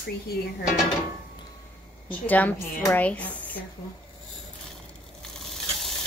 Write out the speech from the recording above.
Preheating her dumps rice. Oh, careful.